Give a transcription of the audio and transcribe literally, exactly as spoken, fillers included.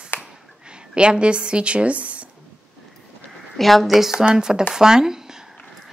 We have these switches. We have this one for the fan.